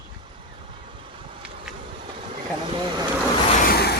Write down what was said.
এখানে।